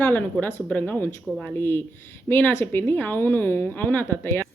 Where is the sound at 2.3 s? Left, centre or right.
Left.